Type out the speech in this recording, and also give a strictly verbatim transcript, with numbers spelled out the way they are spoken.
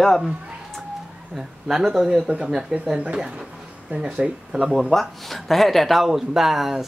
Um, lát nữa tôi tôi cập nhật cái tên tác giả, tên nhạc sĩ. Thật là buồn quá. Thế hệ trẻ trâu của chúng ta.